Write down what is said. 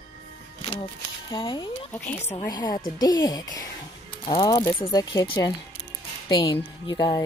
Okay. Okay, so I had to dig. Oh, this is a kitchen theme, you guys.